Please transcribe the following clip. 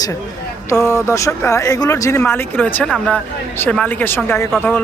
তো দর্শক, এগুলোর যিনি মালিক রয়েছেন আমরা সেই মালিকের সঙ্গে আগে কথা বলবো।